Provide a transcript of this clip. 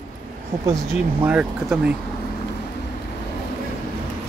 Roupas de marca também.